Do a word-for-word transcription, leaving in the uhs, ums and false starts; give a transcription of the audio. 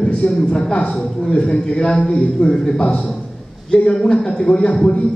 Expresión de un fracaso, estuve en el Frente Grande y estuve en el Frepaso. Y hay algunas categorías políticas.